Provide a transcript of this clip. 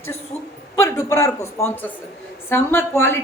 Super டூப்பராக இருக்கும். Sponsors செம்ம quality.